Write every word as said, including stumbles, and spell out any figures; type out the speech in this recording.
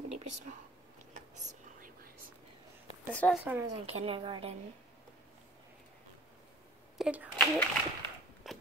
Super duper small. Look how small I was. This was when I was in kindergarten. Did not.